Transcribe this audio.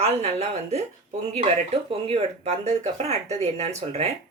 பால் நல்லா வந்து பொங்கி வரட்டும். பொங்கி வந்ததுக்கப்புறம் அடுத்தது என்னன்னு சொல்கிறேன்.